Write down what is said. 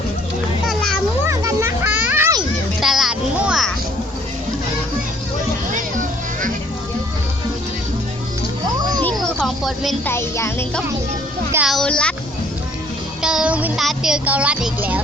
ตลาดมั่วกันนะคะ ตลาดมั่ว นี่คือของโปรดเวนไตอีกอย่างหนึ่งก็คือเกาลัด เกอมินตาเจอเกาลัดอีกแล้ว